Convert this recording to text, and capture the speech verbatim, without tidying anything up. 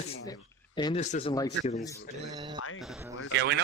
Andis doesn't like Skittles. Yeah, we know.